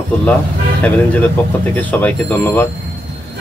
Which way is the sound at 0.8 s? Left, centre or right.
Centre.